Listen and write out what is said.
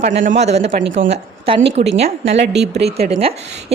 பண்ணணுமோ அதை வந்து பண்ணிக்கோங்க. தண்ணி குடிங்க, நல்லா டீப் பிரீத் எடுங்க.